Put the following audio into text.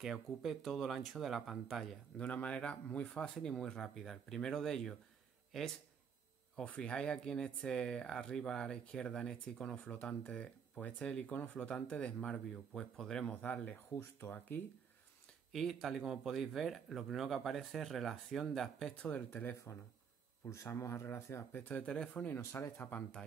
Que ocupe todo el ancho de la pantalla, de una manera muy fácil y muy rápida. El primero de ellos es, os fijáis aquí en este arriba a la izquierda, en este icono flotante, pues este es el icono flotante de SmartView, pues podremos darle justo aquí y tal y como podéis ver, lo primero que aparece es relación de aspecto del teléfono. Pulsamos a relación de aspecto del teléfono y nos sale esta pantalla.